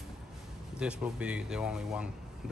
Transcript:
This will be the only one.